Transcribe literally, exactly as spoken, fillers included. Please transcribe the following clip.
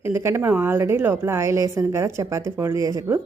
ఎందుకంటే మనం ఆల్రెడీ లోపల ఆయిల్ వేసాం కదా చపాతీ ఫోల్డ్ చేసేటప్పుడు.